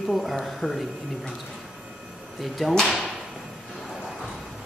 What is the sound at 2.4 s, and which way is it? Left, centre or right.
Speech, centre.